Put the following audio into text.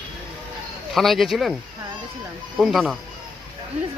থানায় গেছিলেন? হ্যাঁ, গেছিলাম। কোন থানা? ইংলিশ।